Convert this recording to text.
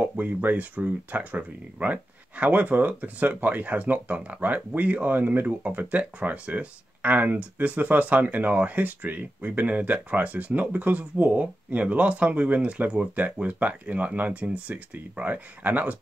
What we raise through tax revenue, right? However, the Conservative Party has not done that, right? We are in the middle of a debt crisis, and this is the first time in our history we've been in a debt crisis, not because of war. You know, the last time we were in this level of debt was back in like 1960, right? And that was